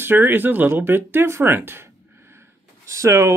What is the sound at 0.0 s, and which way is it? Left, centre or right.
Speech, right.